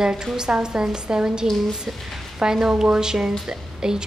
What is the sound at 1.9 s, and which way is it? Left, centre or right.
A woman's voice, centre.